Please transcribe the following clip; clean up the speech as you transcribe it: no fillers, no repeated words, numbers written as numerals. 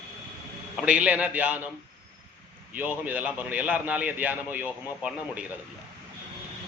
அப்படி இல்லைன்னா தியானம், யோகம் இதெல்லாம் பண்ணணும். எல்லாருனாலையும் தியானமோ யோகமோ பண்ண முடிகிறது இல்லை.